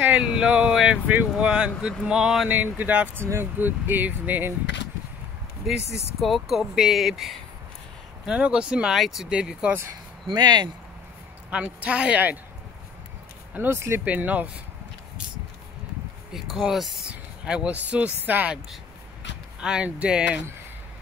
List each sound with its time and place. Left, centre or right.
0.0 s a sound: centre
1.4 s speech: centre
2.5 s speech: right
5.7 s speech: centre
8.9 s speech: centre
10.2 s speech: right
11.5 s speech: centre
13.5 s speech: right
14.0 s speech: centre
16.3 s speech: centre
17.1 s speech: centre
19.6 s speech: centre